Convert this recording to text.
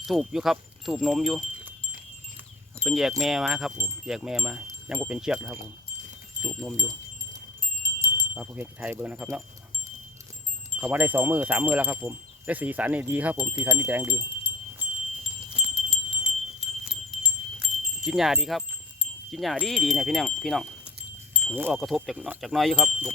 สูบอยู่ครับ สูบนมอยู่ เป็นแยกแม่มาครับผมแยกแม่มา ยังบ่เป็นเชือกนะครับผม สูบนมอยู่ ครับผมเพียงไทยเบอร์นะครับเนาะ เขามาได้สองมือสามมือแล้วครับผมได้สีสันนี่ดีครับผมสีสันนี่แดงดี กินยาดีครับ กินยาดีดีเนี่ยพี่น้องพี่น้อง หูออกกระทบจากน้อยอยู่ครับ